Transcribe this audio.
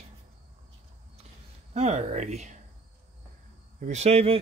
Alrighty. Did we save it?